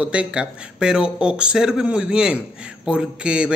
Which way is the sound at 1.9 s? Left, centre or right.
Right.